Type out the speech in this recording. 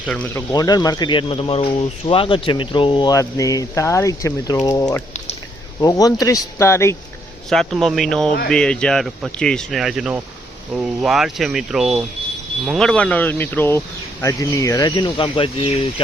ખેડૂત મિત્રો, ગોંડલ માર્કેટ યાર્ડમાં તમારું સ્વાગત છે. મિત્રો, આજની તારીખ છે મિત્રો 29 તારીખ, સાતમો મહિનો 2025ને આજનો વાર છે મિત્રો મંગળવારનો રોજ. મિત્રો, આજની હરાજીનું કામકાજ.